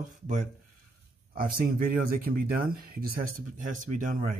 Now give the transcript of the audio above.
But I've seen videos, it can be done. It just has to be done right.